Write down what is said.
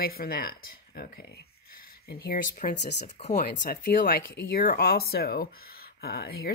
Away from that. Okay. And here's Princess of Coins. I feel like you're also, here's